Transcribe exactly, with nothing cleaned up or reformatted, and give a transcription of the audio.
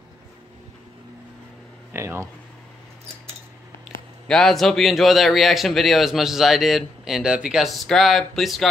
Hang on. Guys, hope you enjoyed that reaction video as much as I did. And uh, if you guys subscribe, please subscribe.